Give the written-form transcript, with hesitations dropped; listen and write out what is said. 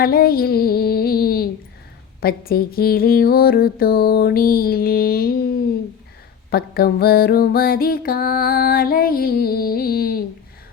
பச்சை கிளி ஒரு தோணியில் பக்கம் வரும் அதிகாலையில்.